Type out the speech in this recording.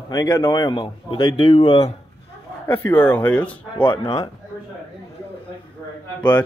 I ain't got no ammo, but they do a few arrowheads, whatnot. But